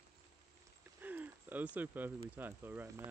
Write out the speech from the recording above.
That was so perfectly timed, felt right in my